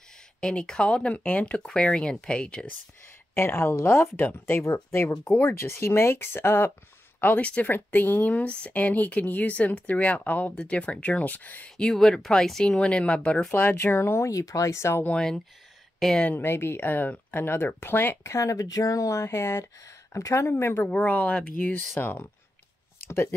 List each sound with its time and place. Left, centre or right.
0.4 s speech: centre
3.3 s speech: left
5.2 s speech: left
11.7 s speech: centre
13.5 s speech: left
15.1 s speech: centre
16.3 s speech: left
18.2 s speech: left
20.9 s speech: centre
21.9 s speech: left
23.0 s a sound: left